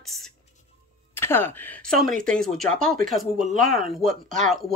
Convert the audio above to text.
So many things will drop off because we will learn what